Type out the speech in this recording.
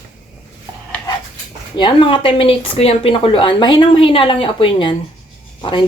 Yan, mga 10 minutes ko yan pinakuluan. Mahinang-mahina lang yung apoy niyan. Para hindi